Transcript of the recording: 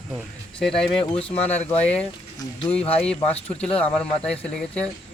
সে টাইমে উসমান আর গয়ে দুই ভাই বাঁশ ছুটছিল, আমার মাথায় এসে লেগেছে।